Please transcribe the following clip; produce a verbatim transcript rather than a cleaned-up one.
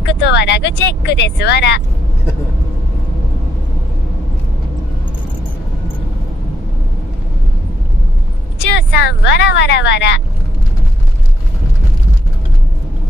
クとはラグチェックですわら。中さんわらわらわら。